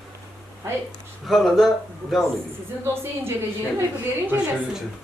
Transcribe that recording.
Hayır. Hala da devam ediyor. Sizin dosyayı inceleyeceğini öbürleri incelesin.